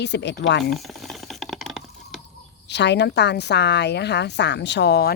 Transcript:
21 วัน ใช้น้ำตาลทรายนะคะ 3 ช้อน